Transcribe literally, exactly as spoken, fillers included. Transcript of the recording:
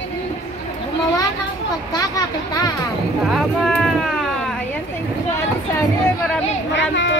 Gumawa ng pagkakakitaan. Tama! Ayan, thank you po, Ate Sally. Maraming maraming po.